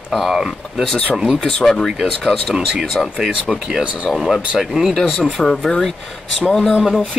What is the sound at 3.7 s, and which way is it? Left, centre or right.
Speech, right.